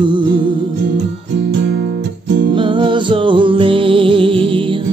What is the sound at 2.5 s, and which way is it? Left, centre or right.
Music, centre.